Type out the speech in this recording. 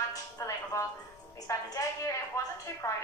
Unbelievable. We spent the day here. It wasn't too crowded.